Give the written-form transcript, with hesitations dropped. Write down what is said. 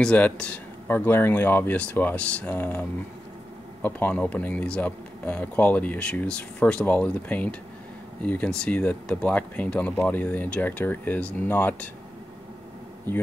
That are glaringly obvious to us upon opening these up, quality issues. First of all is the paint. You can see that the black paint on the body of the injector is not